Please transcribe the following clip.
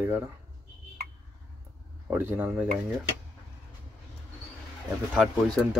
Original में जाएंगे। यहाँ पे थर्ड पोजीशन।